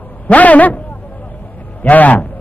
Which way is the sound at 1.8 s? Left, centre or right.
Left.